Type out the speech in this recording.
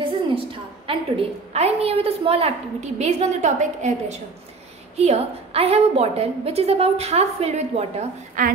This is Nishtha and today I am here with a small activity based on the topic air pressure. Here I have a bottle which is about half filled with water and